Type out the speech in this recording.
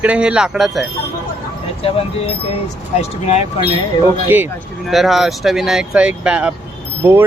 इकडे हे लाकडाचं आहे. त्याच्यामध्ये एक अष्टविनायक पण आहे. हे बघा, एक अष्टविनायक. तर हा अष्टविनायकचा एक बोर्ड.